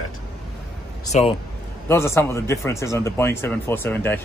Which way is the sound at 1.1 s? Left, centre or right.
Left.